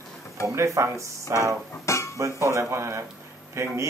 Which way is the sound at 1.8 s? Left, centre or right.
Left.